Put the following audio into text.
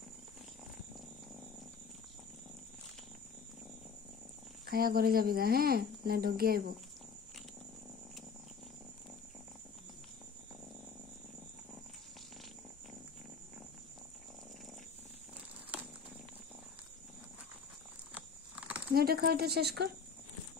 খায়া ঘরে যাবি গা, হ্যাঁ না ডগি আইব। এটা খাওয়াটা শেষ কর।